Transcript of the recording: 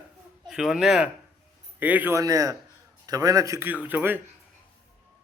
शिवन्या, ए शिवन्या, चबाई ना चिक्की चबाई.